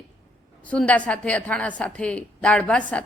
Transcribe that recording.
સુંદા સાથે, અથાણા સાથે, દાળ ભાત સાથે.